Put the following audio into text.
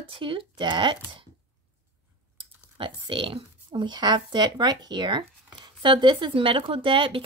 To debt. Let's see. And we have debt right here. So this is medical debt.